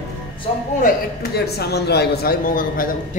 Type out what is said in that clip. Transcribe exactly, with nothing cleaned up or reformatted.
सम्पूर्ण ए to Z सामान रहेको छ है। मौकाको फाइदा उठे।